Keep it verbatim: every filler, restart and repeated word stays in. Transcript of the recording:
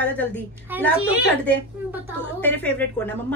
आजा जल्दी, लैपटॉप छੱਡ दे। बताओ। तेरे फेवरेट कौन है? मम्मा।